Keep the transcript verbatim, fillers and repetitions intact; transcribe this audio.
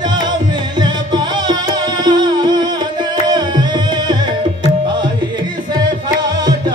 मिले।